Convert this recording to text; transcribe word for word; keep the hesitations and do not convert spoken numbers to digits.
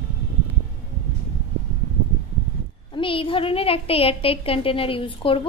আমি এই ধরনের একটা airtight container use করব।